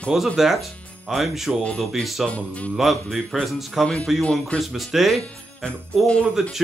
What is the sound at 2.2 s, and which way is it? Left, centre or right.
Speech, left.